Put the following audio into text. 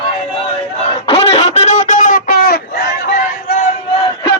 খুনি হাসিনা গেল কই?